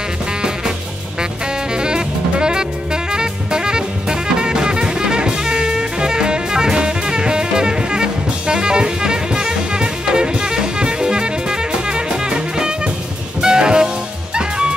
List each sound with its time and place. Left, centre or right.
1.8 s jazz: centre
13.4 s music: centre